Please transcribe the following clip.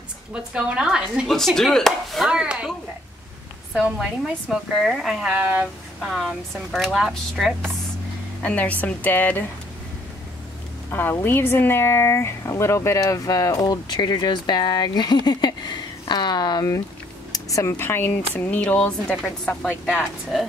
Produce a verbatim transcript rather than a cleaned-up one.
What's going on? Let's do it. All right. Cool. Okay. So I'm lighting my smoker. I have um, some burlap strips, and there's some dead uh, leaves in there, a little bit of uh, old Trader Joe's bag, um, some pine, some needles and different stuff like that to